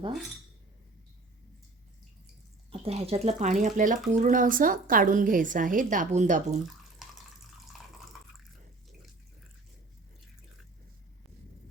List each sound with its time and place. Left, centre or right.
2.8 s speech: right
7.7 s water: centre